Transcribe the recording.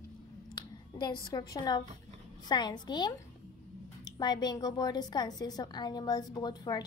Description of science game. My bingo board consists of animals both